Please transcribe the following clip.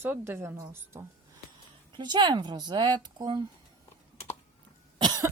590. Включаємо в розетку.